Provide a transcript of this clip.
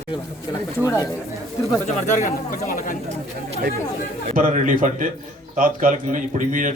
Temporary relief అంటే తాత్కాలికంగా ఇప్పుడు ఇమీడియట్.